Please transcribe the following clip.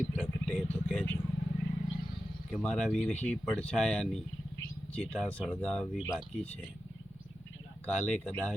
પ્રગટે તો કહેજો કે મારા વિરહી પડછાયાની ચિતા સળગાવવી બાકી છે. કાલે કદાચ.